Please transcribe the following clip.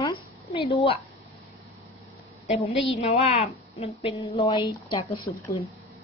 มั้งไม่รู้อะ แต่ผมได้ยินมาว่ามันเป็นรอยจากกระสุนปืน